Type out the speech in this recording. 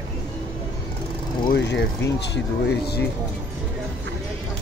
Hoje é 22 de